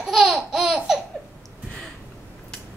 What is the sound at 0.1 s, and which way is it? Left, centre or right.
Laughter, centre.